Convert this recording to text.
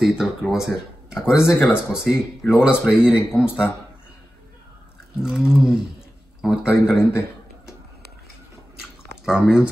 Lo que lo voy a hacer. Acuérdense que las cocí y luego las freí. Miren cómo está. No, está bien caliente. También.